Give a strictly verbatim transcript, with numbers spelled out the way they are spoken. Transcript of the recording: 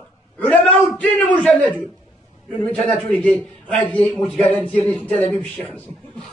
علماء الدين مجلدون. من تناتولي غادي متقالا تيرني انت لبيب الشيخ.